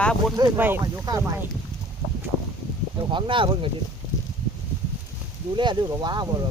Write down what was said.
บนเพิ่นไว้ อยู่ข้าใหม่ เจ้าของหน้าเพิ่นก็สิ ดูแลดูหรอวะบ่